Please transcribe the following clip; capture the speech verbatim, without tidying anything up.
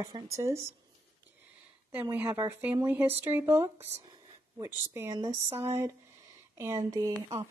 References. Then we have our family history books, which span this side and the opposite.